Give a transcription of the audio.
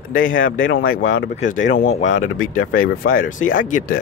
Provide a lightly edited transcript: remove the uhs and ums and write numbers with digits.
They don't like Wilder because they don't want Wilder to beat their favorite fighter. See, I get that.